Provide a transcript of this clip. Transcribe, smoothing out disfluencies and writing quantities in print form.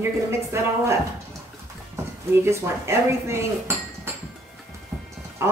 You're going to mix that all up. And you just want everything.